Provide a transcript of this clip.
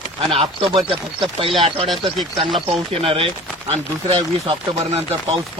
आणि ऑक्टोबरच्या फक्त पहिल्या आठवड्यातच एक चांगला पाऊस येणार आहे आणि दुसऱ्या 20 ऑक्टोबर नंतर पाऊस.